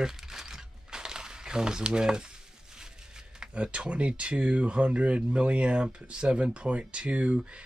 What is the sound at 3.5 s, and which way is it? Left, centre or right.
Speech, right.